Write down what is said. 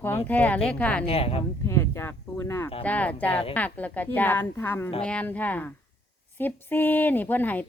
ของแท้เลยค่ะเนี่ย ของแท้จากปูนาค จ้าจากหักแล้วก็จาก ที่ลานธรรม แมนค่ะ 14นี่เพิ่นให้